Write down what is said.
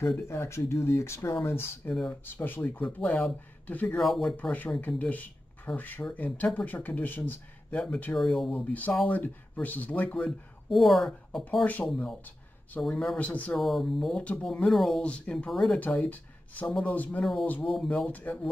Could actually do the experiments in a specially equipped lab to figure out what pressure and temperature conditions that material will be solid versus liquid or a partial melt. So remember, since there are multiple minerals in peridotite, some of those minerals will melt at